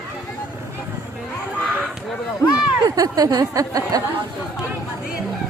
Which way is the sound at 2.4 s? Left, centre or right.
Left.